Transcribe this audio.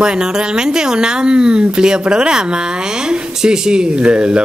Bueno, realmente un amplio programa, ¿eh? Sí, la